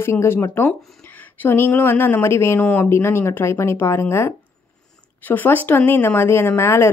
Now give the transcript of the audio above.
Fingers மட்டும். So நீங்களும் வந்து அந்த மாதிரி வேணும் அப்படின்னா நீங்கள் ட்ரை பண்ணி பாருங்கள். ஸோ ஃபர்ஸ்ட் வந்து இந்த மாதிரி அந்த மேலே.